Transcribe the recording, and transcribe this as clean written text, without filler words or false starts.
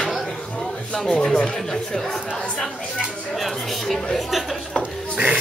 Land ik dat veel. Ja, verschrikkelijk.